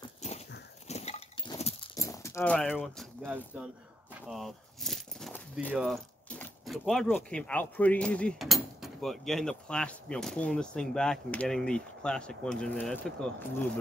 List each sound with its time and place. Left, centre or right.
0.2 s horse: left
0.8 s clink: left
1.5 s a sound: left
2.0 s speech: centre
4.3 s keys jangling: centre
5.8 s speech: centre